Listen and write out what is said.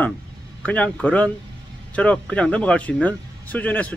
그냥 그런 저렇 그냥 넘어갈 수 있는 수준의.